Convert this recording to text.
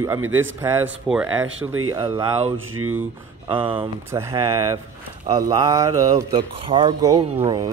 I mean, this passport actually allows you to have a lot of the cargo room.